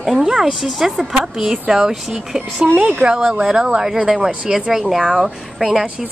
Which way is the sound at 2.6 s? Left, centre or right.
Right.